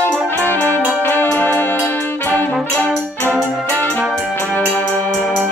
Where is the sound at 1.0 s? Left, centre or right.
Left.